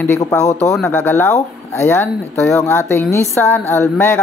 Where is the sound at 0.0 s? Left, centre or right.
Centre.